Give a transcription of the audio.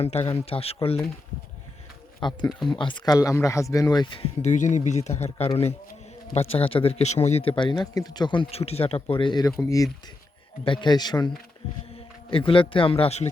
টাগান চাষ করলেন। আজকাল আমরা হাজব্যান্ড ওয়াইফ দুইজনই বিজি থাকার কারণে বাচ্চা কাচ্চাদেরকে সময় দিতে পারি না, কিন্তু যখন ছুটি ছাটা পড়ে এরকম ঈদ ভ্যাকেশন এগুলাতে আমরা আসলে।